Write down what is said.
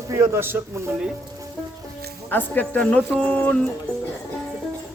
প্রিয় দর্শক মণ্ডলী, আজকে একটা নতুন।